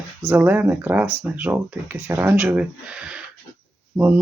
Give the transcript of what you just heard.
Зелене, красне, жовте, якесь оранжеве. Воно.